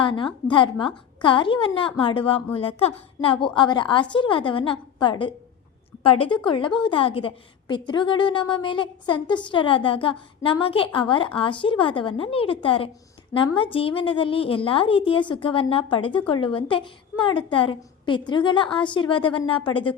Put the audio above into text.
ದಾನ, ಧರ್ಮ ಕಾರ್ಯವನ್ನು ಮಾಡುವ ಮೂಲಕ ನಾವು ಅವರ ಆಶೀರ್ವಾದವನ್ನು ಪಡೆದುಕೊಳ್ಳಬಹುದಾಗಿದೆ. ಪಿತೃಗಳು ನಮ್ಮ ಮೇಲೆ ಸಂತುಷ್ಟರಾದಾಗ ನಮಗೆ ಅವರ ಆಶೀರ್ವಾದವನ್ನು ನೀಡುತ್ತಾರೆ. ನಮ್ಮ ಜೀವನದಲ್ಲಿ ಎಲ್ಲ ರೀತಿಯ ಸುಖವನ್ನು ಪಡೆದುಕೊಳ್ಳುವಂತೆ ಮಾಡುತ್ತಾರೆ. ಪಿತೃಗಳ ಆಶೀರ್ವಾದವನ್ನು ಪಡೆದು.